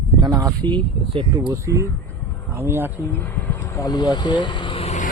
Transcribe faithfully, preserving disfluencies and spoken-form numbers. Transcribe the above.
এখানে আসি, এসে একটু বসি। আমি আছি, কালু আছে।